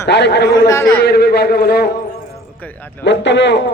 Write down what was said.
కార్యక్రమంలో సీనియర్ విభాగంలో మొత్తము.